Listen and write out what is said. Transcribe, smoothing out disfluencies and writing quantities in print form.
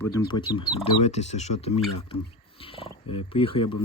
Будемо потім дивитися, що там і як там. Поїхав я був.